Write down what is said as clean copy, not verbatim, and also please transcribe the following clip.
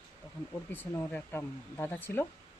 তখন ওর পিছনে ওর একটা দাদা ছিল।